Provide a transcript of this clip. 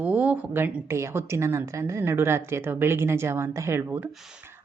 ಗಂಟೆಯ ಹೊತ್ತಿನ ನಂತರ, ಅಂದರೆ ನಡುರಾತ್ರಿ ಅಥವಾ ಬೆಳಗಿನ ಜಾವ ಅಂತ ಹೇಳ್ಬೋದು.